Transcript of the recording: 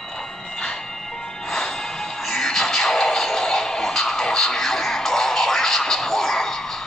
你这家伙不知道是勇敢还是蠢。